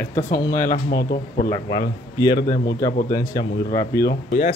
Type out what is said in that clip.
Estas son una de las motos por la cual pierde mucha potencia muy rápido. Voy a